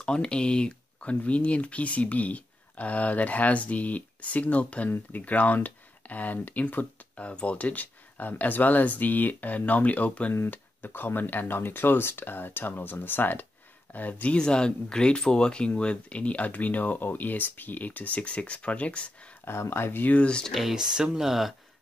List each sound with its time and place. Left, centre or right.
0.0 s speech: centre
10.3 s speech: left
14.3 s speech: centre
19.4 s speech: left
20.1 s speech: left
20.7 s speech: centre